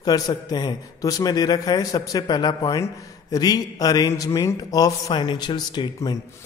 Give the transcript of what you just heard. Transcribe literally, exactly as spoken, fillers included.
कर सकते हैं। तो उसमें दे रखा है सबसे पहला point, rearrangement of financial statement.